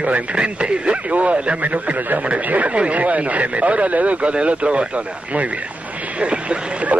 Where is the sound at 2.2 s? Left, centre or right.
Right.